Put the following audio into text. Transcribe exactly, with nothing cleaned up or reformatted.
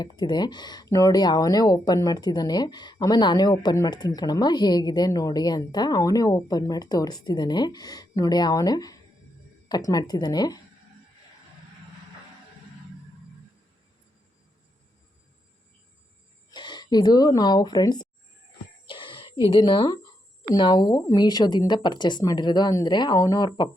ಆಗ್ತಿದೆ ನೋಡಿ. ಅವನೇ ಓಪನ್ ಮಾಡ್ತಿದ್ದಾನೆ. ಅಮ್ಮ, ನಾನೇ ಓಪನ್ ಮಾಡ್ತೀನಿ ಕಣಮ್ಮ, ಹೇಗಿದೆ ನೋಡಿ ಅಂತ ಅವನೇ ಓಪನ್ ಮಾಡಿ ತೋರಿಸ್ತಿದ್ದಾನೆ. ನೋಡಿ, ಅವನೇ ಕಟ್ ಮಾಡ್ತಿದ್ದಾನೆ. ಇದು ನಾವು ಫ್ರೆಂಡ್ಸ್, ಇದನ್ನು ನಾವು ಮೀಶೋದಿಂದ ಪರ್ಚೇಸ್ ಮಾಡಿರೋದು. ಅಂದರೆ ಅವನು ಅವ್ರ ಪಪ್ಪ.